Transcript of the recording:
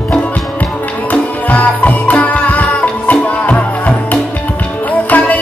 Afrika.